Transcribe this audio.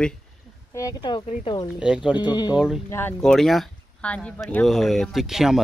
एक टोकरी तोड़ ली। एक टोकरी तोड़ ली। हाँ जी। कौड़ियाँ? हाँ जी, बढ़िया। ओए होए, ਤਿੱਖੀਆਂ।